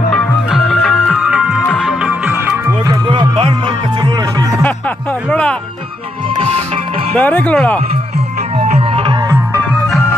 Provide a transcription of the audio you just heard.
لوړه ډایرکټ لوړه۔